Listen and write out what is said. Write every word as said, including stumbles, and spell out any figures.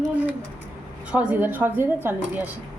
Sauce দিয়ে দে, sauce দিয়ে দে, চালিয়ে দিয়ে আসি।